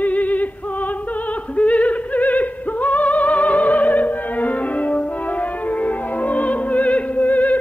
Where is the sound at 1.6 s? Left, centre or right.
Left.